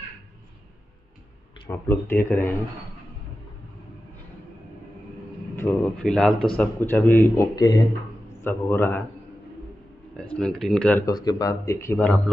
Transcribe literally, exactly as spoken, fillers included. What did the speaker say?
आप लोग देख रहे हैं। तो फिलहाल तो सब कुछ अभी ओके है, सब हो रहा है इसमें ग्रीन कलर का। उसके बाद एक ही बार आप लोग।